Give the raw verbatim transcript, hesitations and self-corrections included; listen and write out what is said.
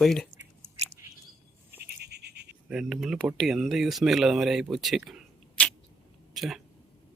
போயிடு. ரெண்டு முள்ளு போட்டு எந்த யூஸுமே இல்லாத மாதிரி ஆகிப்போச்சு. சே.